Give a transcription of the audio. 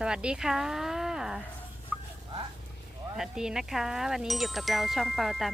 สวัสดีค่ะ สวัสดีนะคะ วันนี้อยู่กับเราช่องเปาตาม